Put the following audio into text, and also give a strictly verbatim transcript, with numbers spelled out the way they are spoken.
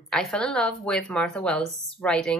I fell in love with Martha Wells' writing.